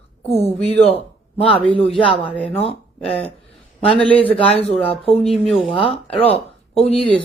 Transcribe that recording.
ကူပြီးတော့မပေးလို့ရပါတယ်နော်။အဲမန္တလေးစကိုင်းဆိုတာဘုန်းကြီးမြို့ပါ။အဲ့တော့ဘုန်းကြီးတွေ။